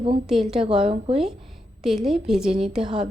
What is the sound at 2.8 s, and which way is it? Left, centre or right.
Speech, right.